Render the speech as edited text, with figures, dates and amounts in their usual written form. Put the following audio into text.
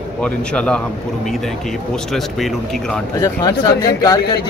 और इंशाल्लाह हम पुरउम्मीद हैं कि ये post arrest bell उनकी ग्रांट। अच्छा, खान साहब ने इनकार कर।